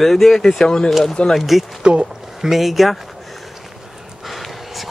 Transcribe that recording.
Devo dire che siamo nella zona ghetto mega.